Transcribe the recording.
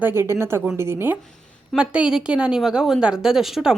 ಗೆಡ್ಡೆನ ತಗೊಂಡಿದ್ದೀನಿ. ಮತ್ತು ಇದಕ್ಕೆ ನಾನಿವಾಗ ಒಂದು ಅರ್ಧದಷ್ಟು.